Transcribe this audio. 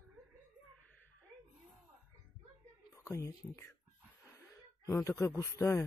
Пока нет ничего. Она такая густая.